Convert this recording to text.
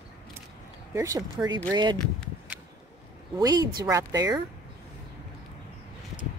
There's some pretty red weeds right there.